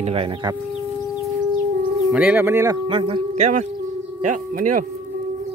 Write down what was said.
อะไรนะครับ มานี่แล้วมานี่แล้วมามาแก้วมาแก้วมานี่แล้ว